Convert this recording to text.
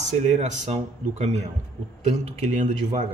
Aceleração do caminhão, o tanto que ele anda devagar.